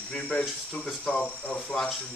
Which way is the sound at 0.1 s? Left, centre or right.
Left.